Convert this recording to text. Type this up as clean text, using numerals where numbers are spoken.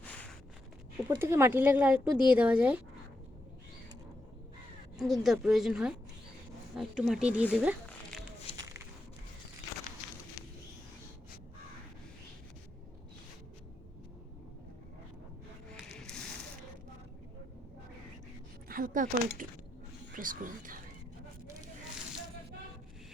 উপর থেকে মাটি লাগলে আর একটু দিয়ে দেওয়া যায় যদি তার প্রয়োজন হয়, আর একটু মাটি দিয়ে দেবে। হালকা করে একটু প্রেস করে দিতে হবে।